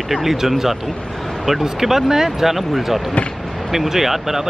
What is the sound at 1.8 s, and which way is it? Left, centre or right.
Speech, centre.